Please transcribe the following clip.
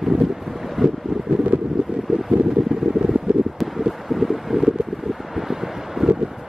(no speech)